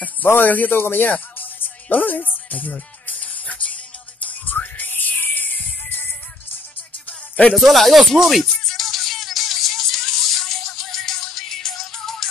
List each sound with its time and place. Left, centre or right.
0.4 s music: left
4.8 s music: left
7.1 s music: left
7.5 s speech: centre
8.6 s music: centre